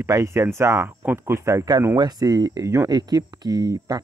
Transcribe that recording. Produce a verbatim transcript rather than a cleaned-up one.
Haïtienne ça contre Costa Rica, nous ouais, c'est une équipe qui pas.